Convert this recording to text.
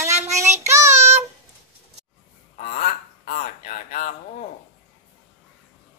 Assalamualaikum. Ah, ada tamu.